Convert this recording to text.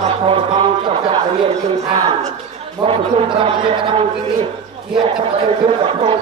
ផលផងចុះចាក់រៀនជើងខាងមកប្រជុំក្រុមគ្នាក្នុងទីនេះជាអធិបតីភាពកំពុង។